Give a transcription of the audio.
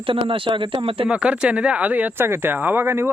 ನಾಶ ಆಗುತ್ತೆ, ಮತ್ತೆ ನಿಮ್ಮ ಖರ್ಚು ಏನಿದೆ ಅದು ಹೆಚ್ಚಾಗುತ್ತೆ. ಆವಾಗ ನೀವು.